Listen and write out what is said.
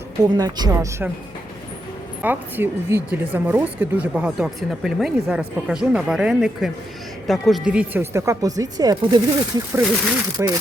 Повна чаша. Акції у відділі заморозки, дуже багато акцій на пельмені. Зараз покажу на вареники. Також дивіться, ось така позиція. Я подивилась, їх привезли з Бельгії.